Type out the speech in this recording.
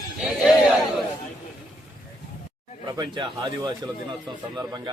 ప్రపంచ ఆదివాసుల దినోత్సవం సందర్భంగా.